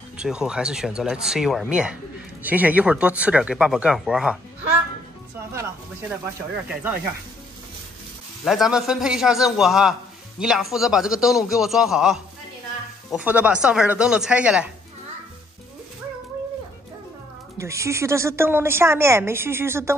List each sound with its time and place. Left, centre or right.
0.2 s speech: centre
5.5 s a woman's voice: centre
8.5 s speech: centre
17.6 s a woman's voice: centre